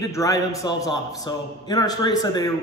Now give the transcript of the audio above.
To dry themselves off. So in our story, it said they